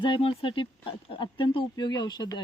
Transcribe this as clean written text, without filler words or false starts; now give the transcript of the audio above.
अल्झायमरसाठी अत्यंत उपयोगी औषध आहे.